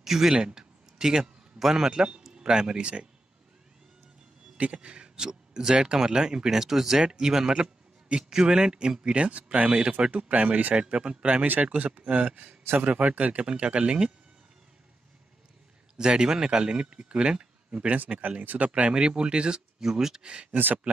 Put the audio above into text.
Equivalent, ठीक है, one मतलब प्राइमरी साइड, ठीक है। सो Z का मतलब है इम्पीडेंस, तो ZE1 मतलब equivalent impedance primary refer to primary side पे। अपन प्राइमरी साइड को सब रेफर करके अपन क्या कर लेंगे, ZE1 निकाल लेंगे, इक्विवेलेंट इम्पीडेंस निकाल लेंगे। So the primary voltage is used in supply।